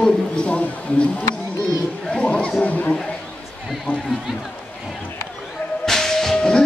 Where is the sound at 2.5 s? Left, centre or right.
Left.